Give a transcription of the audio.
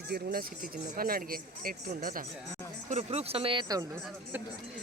ಉಣಸಿತ್ತಿಜಿನ ಕನ್ನಡಿಗೆ ಎಟ್ಟು ಉಂಡು ಅದ ಪೂರ ಪ್ರೂಫ್ ಸಮೇತ ಉಂಡು.